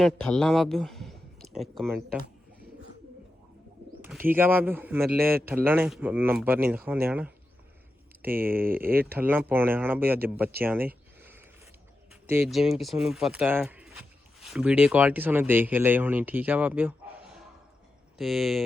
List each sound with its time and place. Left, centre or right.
0.0 s speech: centre
4.0 s speech: centre
8.6 s speech: right
9.0 s speech: centre
10.6 s a sound: centre
12.3 s speech: centre